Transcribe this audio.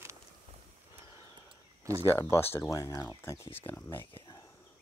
He's got a busted wing. I don't think he's gonna make it.